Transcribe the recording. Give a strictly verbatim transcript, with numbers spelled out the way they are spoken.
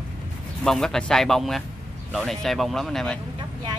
Bông rất là sai bông nha. Loại này sai bông lắm anh em ơi.